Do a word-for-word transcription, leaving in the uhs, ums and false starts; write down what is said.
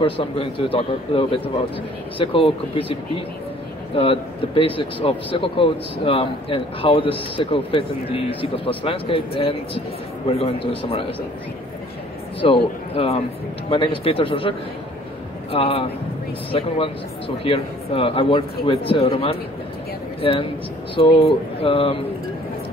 First, I'm going to talk a little bit about S Y C L Compute C P P, uh, the basics of S Y C L codes, um, and how does S Y C L fit in the C plus plus landscape, and we're going to summarize that. So, um, my name is Peter Žužek. Uh, second one, so here uh, I work with uh, Roman, and so um,